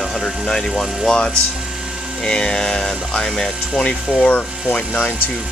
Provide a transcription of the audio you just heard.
191 watts, and I'm at 24.92